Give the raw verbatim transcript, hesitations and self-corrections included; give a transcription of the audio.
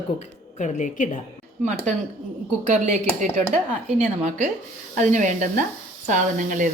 കുക്കറിലേക്ക് ഇടാം. മട്ടൺ കുക്കറിലേക്ക് ഇട്ടിട്ടുണ്ട്. ഇനി നമുക്ക് അതിന് വേണ്ടുന്ന സാധനങ്ങൾ.